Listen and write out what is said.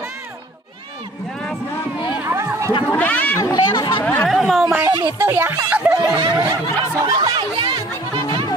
Aku mau main itu ya.